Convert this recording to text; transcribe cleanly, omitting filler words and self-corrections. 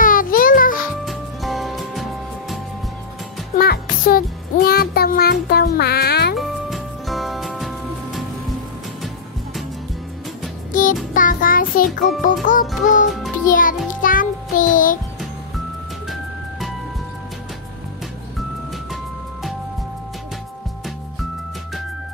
Marilah. Maksudnya teman-teman, kita kasih kupu-kupu biar cantik.